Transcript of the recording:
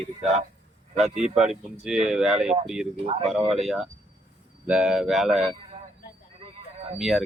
இருக்கா? எல்லாம் தீபாவளி முடிஞ்சு வேலை எப்படி இருக்குது? பரவாயில்லையா இல்லை வேலை கம்மியாக?